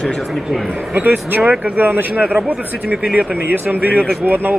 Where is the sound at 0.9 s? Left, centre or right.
Right.